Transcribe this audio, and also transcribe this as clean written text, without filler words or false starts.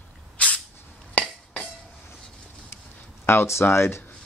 Outside.